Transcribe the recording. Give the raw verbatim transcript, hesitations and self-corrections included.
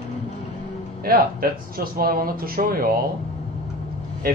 Yeah, that's just what I wanted to show you all.